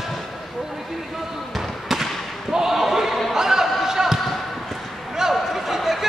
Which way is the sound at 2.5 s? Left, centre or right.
Centre.